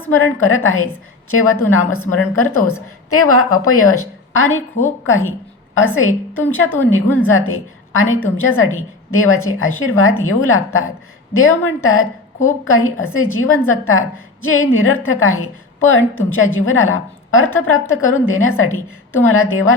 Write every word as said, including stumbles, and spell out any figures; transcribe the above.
स्मरण करत आहेस. जेव्हा तू नामस्मरण करतोस तेव्हा अपयश आणि खूप काही असे तुमच्यातून निघून जाते आणि तुमच्यासाठी देवाचे आशीर्वाद येऊ लागतात. देव म्हणतात, खूप काही असे जीवन जगतात जे निरर्थक आहे, पण तुमच्या जीवनाला अर्थ प्राप्त करून देण्यासाठी तुम्हाला देवाला.